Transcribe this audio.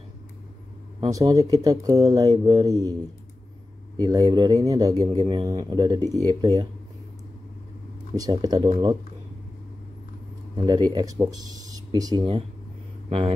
Langsung aja kita ke library. Di library ini ada game-game yang udah ada di EA Play ya. Bisa kita download yang dari Xbox PC-nya. Nah,